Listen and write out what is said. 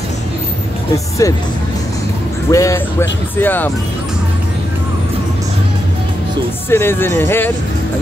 It's sin. Where you see, so sin is in your head and